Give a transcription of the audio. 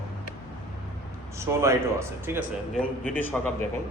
Show লাইটও আছে, ঠিক আছে। দেন দুইটি সকাপ দেখেন।